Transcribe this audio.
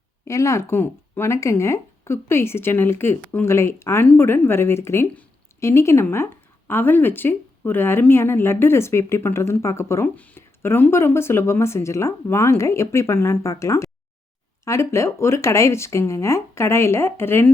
எல்லாருக்கும் வணக்கங்க. Cook to easy சேனலுக்கு உங்களை அன்புடன் வரவேற்கிறேன். இன்றைக்கி நம்ம அவல் வச்சு ஒரு அருமையான லட்டு ரெசிபி எப்படி பண்ணுறதுன்னு பார்க்க போகிறோம். ரொம்ப ரொம்ப சுலபமாக செஞ்சிடலாம். வாங்க எப்படி பண்ணலான்னு பார்க்கலாம். அடுப்பில் ஒரு கடாய் வச்சுக்கோங்க. கடாயில் 2